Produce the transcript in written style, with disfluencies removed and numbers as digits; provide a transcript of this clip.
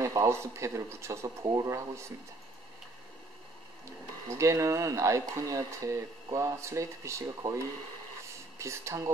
마우스 패드를 붙여서 보호를 하고 있습니다. 무게는 아이코니아 탭과 슬레이트 PC가 거의 비슷한 것.